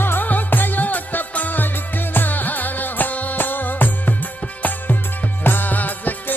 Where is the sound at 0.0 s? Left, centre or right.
Left.